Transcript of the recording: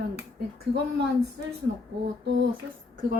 네, 그것만 쓸 순 없고 또 그걸.